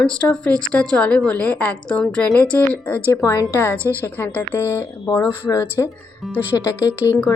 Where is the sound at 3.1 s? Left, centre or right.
Left.